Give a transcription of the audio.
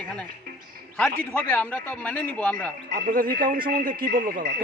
এখানে হার জিত হবে, আমরা তো মেনে নিব। আমরা আপনাদের রিকাউন্ট সম্বন্ধে কি বললো তারা?